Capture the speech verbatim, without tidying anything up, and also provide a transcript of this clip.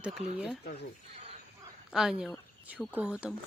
Та клює? Скажу. А, ні, чи у кого там?